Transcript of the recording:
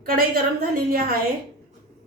कढई गरम झालेली आहे.